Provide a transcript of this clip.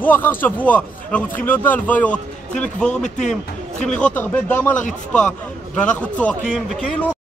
שבוע אחר שבוע אנחנו צריכים להיות בהלוויות, צריכים לקבור מתים, צריכים לראות הרבה דם על הרצפה, ואנחנו צועקים, וכאילו.